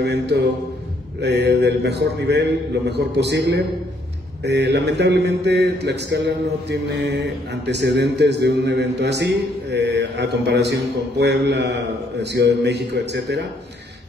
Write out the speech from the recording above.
Evento del mejor nivel, lo mejor posible. Lamentablemente Tlaxcala no tiene antecedentes de un evento así, a comparación con Puebla, Ciudad de México, etcétera.